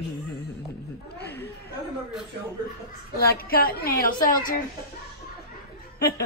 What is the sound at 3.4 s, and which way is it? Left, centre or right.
A woman's voice, left.